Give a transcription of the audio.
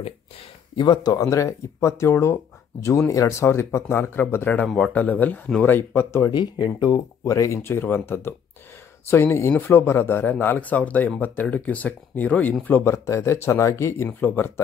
ಇವತ್ತು ಅಂದರೆ 27 June 2024ರ Bhadra dam water level 120 ಅಡಿ 8.5 ಇಂಚು ಇರುವಂಥದ್ದು. ಸೊ ಇನ್ನು ಇನ್ಫ್ಲೋ ಬರೋದಾದ್ರೆ 4082 ಕ್ಯೂಸೆಕ್ ನೀರು ಇನ್ಫ್ಲೋ ಬರ್ತಾ ಇದೆ, ಚೆನ್ನಾಗಿ ಇನ್ಫ್ಲೋ ಬರ್ತಾ.